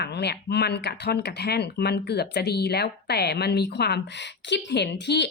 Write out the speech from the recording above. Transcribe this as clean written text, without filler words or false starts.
งเนี่ยมันกระท่อนกระแท่นมันเกือบจะดีแล้วแต่มันมีความคิดเห็นที่